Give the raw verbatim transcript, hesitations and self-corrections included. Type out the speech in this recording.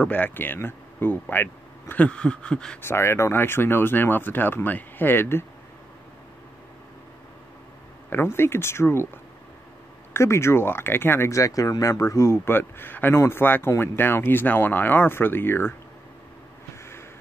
Back in, who I... Sorry, I don't actually know his name off the top of my head. I don't think it's Drew. Could be Drew Lock. I can't exactly remember who, but I know when Flacco went down, he's now on I R for the year.